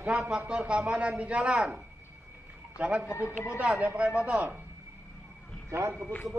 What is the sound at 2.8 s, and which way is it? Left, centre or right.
Speech, centre.